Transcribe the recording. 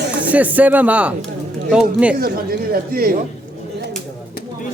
6 7ပါ3 2။